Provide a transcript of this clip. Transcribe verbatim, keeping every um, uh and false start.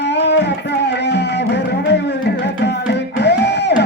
பெருமை உள்ள காளிக்கு.